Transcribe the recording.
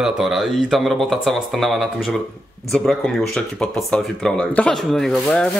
Predatora i tam robota cała stanęła na tym, że zabrakło mi uszczelki pod podstawę filtra oleju. To chodźmy do niego, bo ja wiem,